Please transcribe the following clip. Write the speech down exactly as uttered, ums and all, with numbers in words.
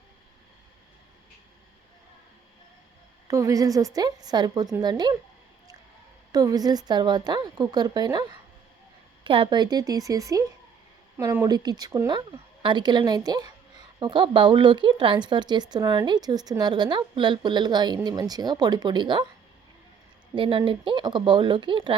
Two whistles వస్తే సరిపోతుందండి. Two whistles తర్వాత కుక్కర్ పైన క్యాప్ అయితే తీసేసి మనం ఉడికించుకున్న అరికెలను అయితే ఒక బౌల్లోకి ట్రాన్స్ఫర్ చేస్తున్నానండి. చూస్తున్నారు కదా, పుల్లలు పుల్లలుగా అయింది, మంచిగా పొడి పొడిగా. దీన్ని అన్నిటిని ఒక బౌల్లోకి ట్రా.